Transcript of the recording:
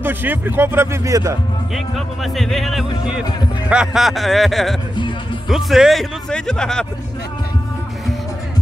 Do chifre compra bebida. Quem compra uma cerveja leva um chifre. É. Não sei de nada.